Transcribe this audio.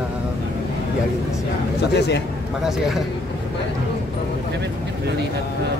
Ya gitu sih. Sukses ya. Makasih ya. Mungkin melihat.